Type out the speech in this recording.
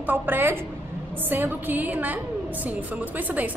Tal prédio, sendo que, né, sim, foi muita coincidência.